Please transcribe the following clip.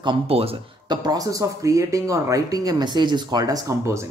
Compose. The process of creating or writing a message is called as composing.